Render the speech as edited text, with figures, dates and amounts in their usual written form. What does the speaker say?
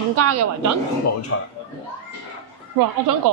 家嘅圍裙。冇錯。哇！我想講。